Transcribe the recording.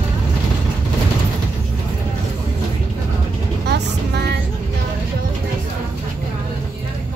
A jsme na železné.